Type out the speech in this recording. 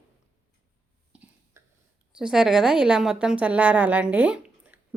చూసారు కదా, ఇలా మొత్తం చల్లారాలండి.